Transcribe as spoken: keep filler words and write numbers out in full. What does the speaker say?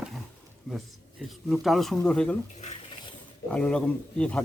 ব্যাস, এই লুকটা আরও সুন্দর হয়ে গেল, আর ওরকম ইয়ে থাকবে।